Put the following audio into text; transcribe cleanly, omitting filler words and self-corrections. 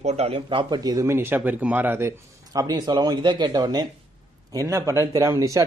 போட்டாலையும் property எதுவுமே நிஷா பேருக்கு மாறாது அப்படின்னு சொல்லவும், இதை கேட்ட உடனே என்ன பண்ணுறதுன்னு தெரியாமல் நிஷா.